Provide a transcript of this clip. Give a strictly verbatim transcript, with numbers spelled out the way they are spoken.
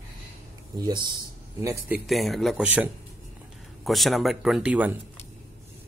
Yes, next देखते हैं अगला question, question number twenty one.